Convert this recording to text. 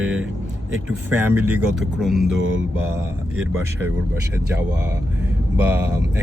একটু ফ্যামিলিগত ক্রন্দল বা এর বাসায় ওর বাসায় যাওয়া বা।